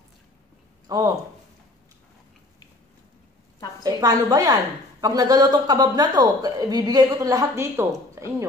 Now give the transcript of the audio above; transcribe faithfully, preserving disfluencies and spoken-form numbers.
Oh. Tapos Eh, paano ba yan? Pag nagalaw tong kabab na to, bibigay ko to lahat dito sa inyo.